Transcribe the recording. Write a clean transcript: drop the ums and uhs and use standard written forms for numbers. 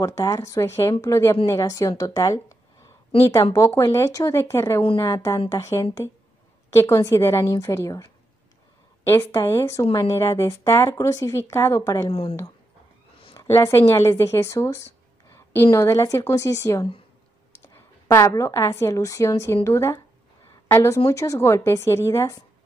Importar su ejemplo de abnegación total, ni tampoco el hecho de que reúna a tanta gente que consideran inferior. Esta es su manera de estar crucificado para el mundo. Las señales de Jesús y no de la circuncisión. Pablo hace alusión sin duda a los muchos golpes y heridas.